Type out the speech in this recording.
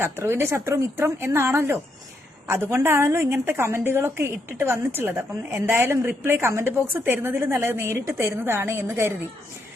ശത്രുവിന്റെ ശത്രു മിത്രം എന്നാണല്ലോ. അതുകൊണ്ടാണല്ലോ ഇങ്ങനത്തെ കമന്റുകളൊക്കെ ഇട്ടിട്ട് വന്നിട്ടുള്ളത്. അപ്പം എന്തായാലും reply comment box തരുന്നതിൽ നല്ലത് നേരിട്ട് തരുന്നതാണ് എന്ന് കരുതി.